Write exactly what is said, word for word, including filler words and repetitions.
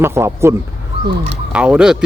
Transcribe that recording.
มาขอบคุณ อืม เอาเด้อ